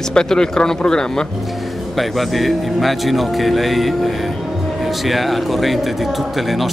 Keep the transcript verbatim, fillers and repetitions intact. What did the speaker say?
Rispetto del cronoprogramma? Beh, guardi, immagino che lei eh, sia al corrente di tutte le nostre